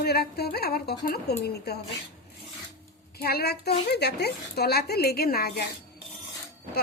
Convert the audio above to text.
ধরে রাখতে হবে, আবার কখনো কমিয়ে নিতে হবে। খেয়াল রাখতে হবে যাতে তলাতে লেগে না যায়।